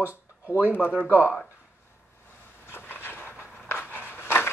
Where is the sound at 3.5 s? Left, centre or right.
Left.